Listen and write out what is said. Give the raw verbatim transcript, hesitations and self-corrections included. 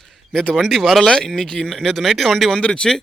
நேற்று வண்டி வரலை, இன்றைக்கி நேற்று நைட்டே வண்டி வந்துருச்சு.